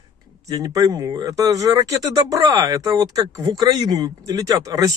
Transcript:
Я не пойму. Это же ракеты добра. Это вот как в Украину летят.